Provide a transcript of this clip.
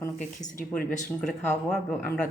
ওকে খিচুড়ি পরিবেশন করে খাওয়াবো এবং আমরা।